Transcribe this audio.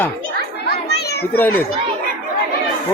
किती राहिले?